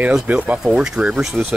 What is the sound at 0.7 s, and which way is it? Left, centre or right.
Speech, centre.